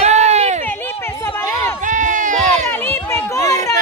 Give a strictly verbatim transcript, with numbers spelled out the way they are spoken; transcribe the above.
Lipe, Lipe, Sobador. ¡Corra, Lipe, corra!